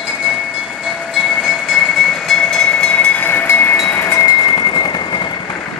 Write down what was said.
(no speech)